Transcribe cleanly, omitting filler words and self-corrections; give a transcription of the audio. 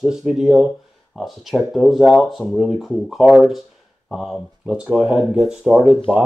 This video. So check those out. Some really cool cards. Let's go ahead and get started by